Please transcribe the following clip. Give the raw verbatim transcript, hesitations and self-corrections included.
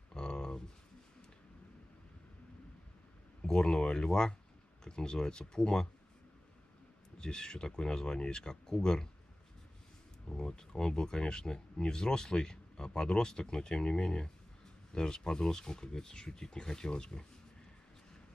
э, горного льва, как называется, пума. Здесь еще такое название есть, как кугар. Вот. Он был, конечно, не взрослый, а подросток, но тем не менее, даже с подростком, как говорится, шутить не хотелось бы.